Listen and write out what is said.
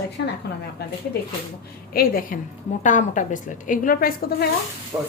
Collection এখন আমি আপনাদেরকে দেখিয়ে দেবো। এই দেখেন মোটা মোটা ব্রেসলেট, এগুলোর প্রাইস কত ভাইয়া?